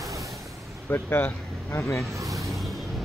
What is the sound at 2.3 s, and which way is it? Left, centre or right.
Music, centre.